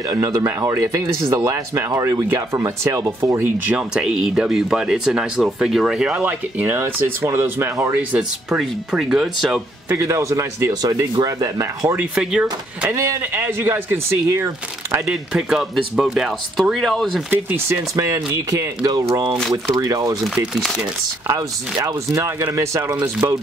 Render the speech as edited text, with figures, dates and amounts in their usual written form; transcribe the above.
Another Matt Hardy. I think this is the last Matt Hardy we got from Mattel before he jumped to AEW, but it's a nice little figure right here. I like it, you know, it's one of those Matt Hardys that's pretty good, so figured that was a nice deal. So I did grab that Matt Hardy figure. And then, as you guys can see here, I did pick up this Bo Dallas. $3.50, man. You can't go wrong with $3.50. I was not going to miss out on this Bo